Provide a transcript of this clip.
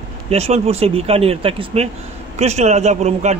यशवंतपुर से बीकानेर तक। इसमें कृष्णराजापुरम का